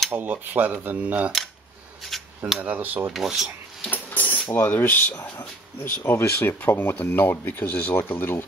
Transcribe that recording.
A whole lot flatter than that other side was. Although there's obviously a problem with the nod, because there's like a little